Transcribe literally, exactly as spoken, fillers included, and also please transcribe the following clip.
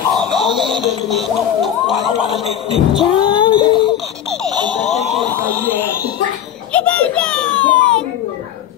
Formerly the Dominican States, Nicaragua.